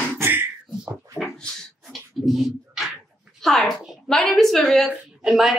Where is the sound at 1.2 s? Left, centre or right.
Centre.